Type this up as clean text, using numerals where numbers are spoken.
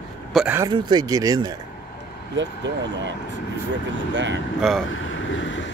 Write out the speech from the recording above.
But how do they get in there? You left the door unlocked. You work in the back.